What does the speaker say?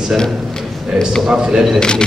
سنة. استطاعت خلال هذه.